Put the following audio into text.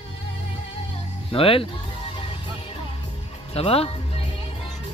Noël? Ça va?